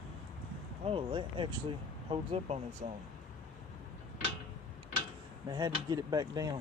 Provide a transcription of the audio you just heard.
Oh, that actually holds up on its own. Now, how do you get it back down?